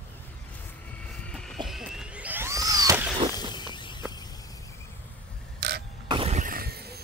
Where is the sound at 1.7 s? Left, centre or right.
Centre.